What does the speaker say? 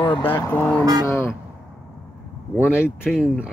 Back on 118.